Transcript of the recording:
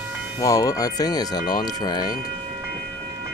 Well, I think it's a long train.